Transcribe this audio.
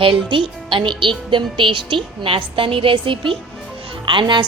Healthy અને એકદમ tasty નાસ્તાની રેસીપી. આ નાસ્તો.